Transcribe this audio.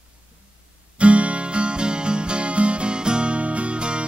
(no speech)